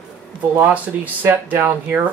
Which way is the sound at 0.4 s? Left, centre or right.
Right.